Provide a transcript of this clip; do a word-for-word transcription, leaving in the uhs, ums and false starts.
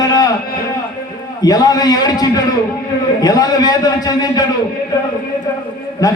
ఎలాగ ఏడిచింటాడు, ఎలాగ వేదన చెందింటాడు.